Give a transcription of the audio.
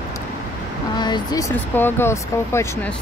Здесь располагалась колпачная